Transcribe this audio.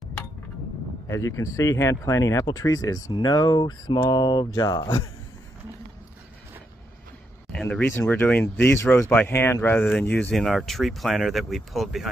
As you can see, hand planting apple trees is no small job. And the reason we're doing these rows by hand rather than using our tree planter that we pulled behind